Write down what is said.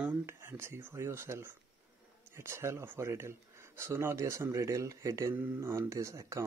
And see for yourself. It's hell of a riddle. So now there's some riddle hidden on this account.